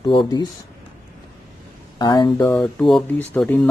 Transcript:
Two of these and two of these 13